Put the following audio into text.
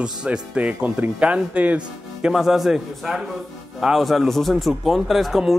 sus contrincantes. ¿Qué más hace? Y usarlos. Ah, o sea, los usa en su contra. Es como